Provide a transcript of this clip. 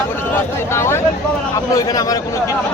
না হয় আপনি ওইখানে আমার কোনো কিছু।